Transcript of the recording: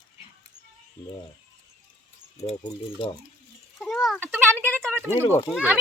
দাও দাও, ফুল টুল দাও। তুমি, আমি দিয়ে দিচ্ছি, তুমি দেবো। তুমি। আমি।